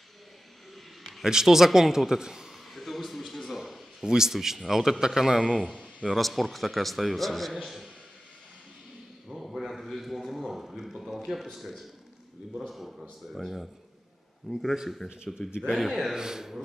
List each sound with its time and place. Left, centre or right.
1.2 s a man's voice: centre
2.7 s a sound: centre
4.0 s a man's voice: centre
5.5 s a man's voice: centre
6.0 s a man's voice: centre
9.3 s a sound: centre
12.6 s a sound: centre
13.2 s a man's voice: centre
16.2 s a man's voice: centre